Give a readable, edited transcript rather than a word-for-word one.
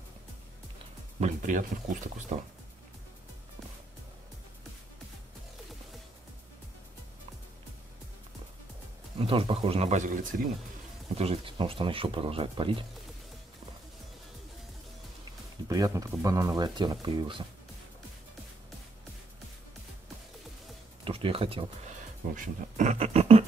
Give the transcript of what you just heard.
Блин, приятный вкус такой стал. Ну, тоже похоже на базе глицерина. Это жидкость, потому что она еще продолжает парить. И приятный такой банановый оттенок появился. То, что я хотел, в общем-то.